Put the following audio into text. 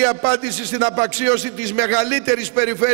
Απάντηση στην απαξίωση της μεγαλύτερης περιφέρειας.